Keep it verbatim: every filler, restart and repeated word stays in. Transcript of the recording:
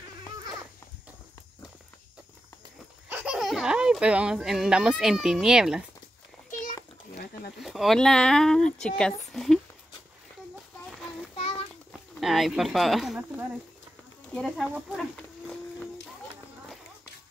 Ay, pues vamos, andamos en tinieblas. Hola, chicas. Ay, por favor. ¿Quieres agua pura?